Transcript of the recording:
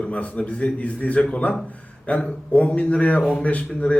Aslında bizi izleyecek olan, yani 10 bin liraya, 15 bin liraya.